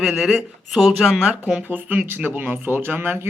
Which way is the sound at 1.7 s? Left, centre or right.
Right.